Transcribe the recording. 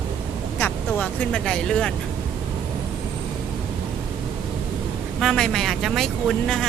กลับตัวขึ้นบันไดเลื่อน มาใหม่ ๆ อาจจะไม่คุ้นนะคะ